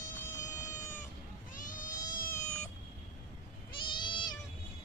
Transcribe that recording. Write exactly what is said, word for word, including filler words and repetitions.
(no speech)